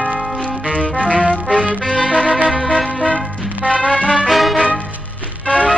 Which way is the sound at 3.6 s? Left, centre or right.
Left.